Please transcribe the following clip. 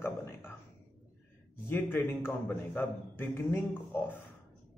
कब बनेगा? ये ट्रेडिंग अकाउंट बनेगा बिगनिंग ऑफ।